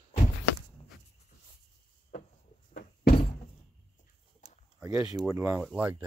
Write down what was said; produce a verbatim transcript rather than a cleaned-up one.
I guess you wouldn't like to.